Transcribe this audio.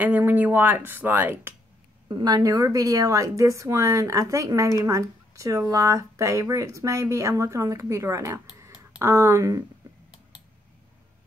And then when you watch like my newer video, like this one, I think maybe my July favorites, maybe. I'm looking on the computer right now.